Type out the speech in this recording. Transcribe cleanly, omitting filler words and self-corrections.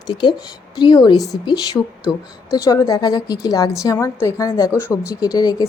থেকে প্রিয় রেসিপি শুক্তো। তো চলো দেখা যাক কী কী লাগছে আমার। তো এখানে দেখো সবজি কেটে রেখেছি।